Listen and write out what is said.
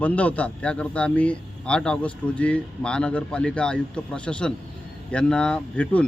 बंद होता, त्याकरता आम्ही 8 ऑगस्ट रोजी महानगरपालिका आयुक्त प्रशासन यांना भेटून.